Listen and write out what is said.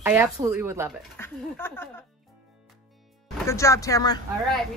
I absolutely would love it. Good job, Tamara. All right.